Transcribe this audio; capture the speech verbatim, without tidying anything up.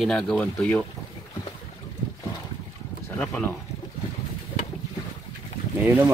Ginagawang tuyo. Oh, sarap ano. Ngayon naman.